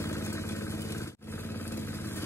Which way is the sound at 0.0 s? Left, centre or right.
Centre.